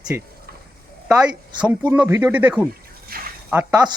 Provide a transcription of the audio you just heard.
তাই সম্পূর্ণ ভিডিওটি দেখুন। আর তার